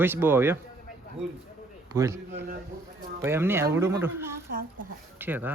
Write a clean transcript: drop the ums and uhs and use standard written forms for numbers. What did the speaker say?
ભૂસ બહુ આવે એમ. ભૂલ ભાઈ, એમ નહીં, આવડું મોટું ઠીક. હા.